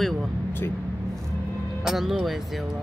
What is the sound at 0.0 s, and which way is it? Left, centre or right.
Speech, centre.